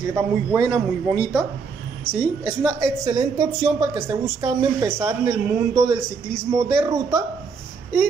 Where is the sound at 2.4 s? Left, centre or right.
Centre.